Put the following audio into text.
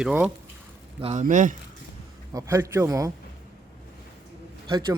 그 다음에 8.5, 8.